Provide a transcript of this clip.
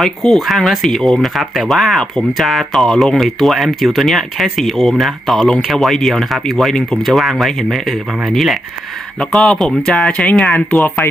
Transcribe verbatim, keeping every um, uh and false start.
คู่ข้างละ สี่ โอห์มนะครับ แต่ว่าผมจะต่อลงไอตัวแอมป์จิ๋วตัวเนี้ยแค่ สี่ โอห์มนะ ต่อลงแค่ไว้เดียวนะครับ อีกไว้หนึ่งผมจะว่างไว้เห็นไหมเออประมาณนี้แหละ แล้วก็ผมจะใช้งานตัวไฟ